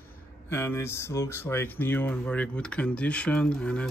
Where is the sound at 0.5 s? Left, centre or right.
Centre.